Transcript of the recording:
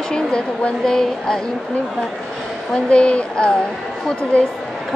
That when they implement, when they put this.